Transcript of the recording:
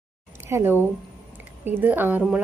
Hello, ഇത് ആറന്മുള.